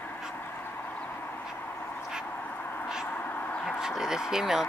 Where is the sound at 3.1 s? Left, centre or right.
Left.